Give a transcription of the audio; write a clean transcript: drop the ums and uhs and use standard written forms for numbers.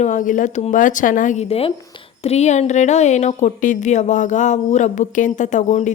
ಆಗಿಲ್ಲ, ತುಂಬ ಚೆನ್ನಾಗಿದೆ. 300 ಏನೋ ಕೊಟ್ಟಿದ್ವಿ ಅವಾಗ ಊರ ಹಬ್ಬಕ್ಕೆ ಅಂತ ತಗೊಂಡಿದ್ವಿ.